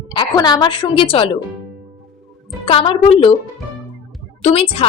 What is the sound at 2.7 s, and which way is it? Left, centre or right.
Speech, left.